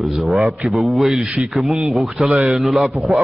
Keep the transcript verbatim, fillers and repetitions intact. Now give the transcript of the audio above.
په ځواب کې به وویل شي که مونږ غوښتلای نو لا پخوا.